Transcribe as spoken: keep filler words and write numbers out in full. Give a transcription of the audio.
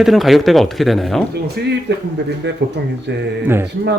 얘들은 가격대가 어떻게 되나요? 좀 수입 제품들인데 보통 이제 네. 십만.